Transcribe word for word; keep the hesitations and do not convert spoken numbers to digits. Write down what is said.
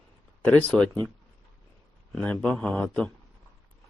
Три сотні. Небагато.